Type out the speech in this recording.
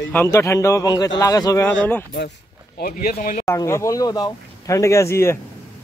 हम तो ठंडों में पंखे चला के सो गए हैं दोनों। बस। और ये समझ लो, बोल के बताओ ठंड कैसी है?